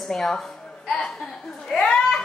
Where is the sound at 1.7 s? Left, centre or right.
Centre.